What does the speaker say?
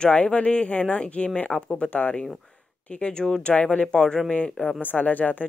Dry वाले हैं ना, ये मैं आपको बता रही हूँ, ठीक है। जो ड्राई वाले पाउडर में मसाला जाता है।